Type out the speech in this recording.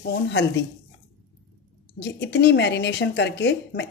Spoon हल्दी। ये इतनी मैरिनेशन करके मैं